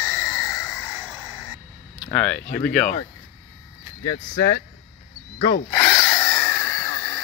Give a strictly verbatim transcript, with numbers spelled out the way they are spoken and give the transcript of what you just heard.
All right, here we go. Mark. Get set, go.